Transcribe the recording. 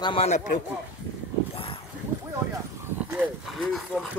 Kraman na preko. Yeah, we from.